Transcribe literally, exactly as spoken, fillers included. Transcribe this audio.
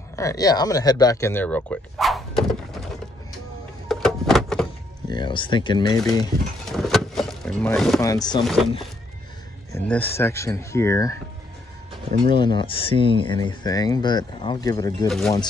All right, yeah, I'm gonna head back in there real quick. Yeah, I was thinking maybe we might find something in this section here. But I'm really not seeing anything, but I'll give it a good once.